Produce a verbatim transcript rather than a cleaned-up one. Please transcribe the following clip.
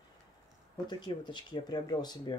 Вот такие вот очки я приобрел себе.